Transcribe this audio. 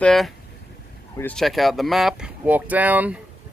There. We just check out the map, walk down.